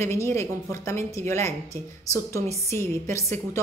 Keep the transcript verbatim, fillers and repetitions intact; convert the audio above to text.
Prevenire i comportamenti violenti, sottomissivi, persecutori.